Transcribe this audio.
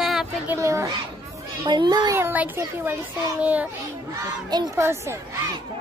Have to give me 1 million likes if you want to see me in person.